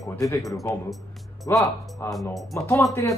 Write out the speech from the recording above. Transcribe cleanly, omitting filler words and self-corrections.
こう出てくるゴムは、まあ、止まってるや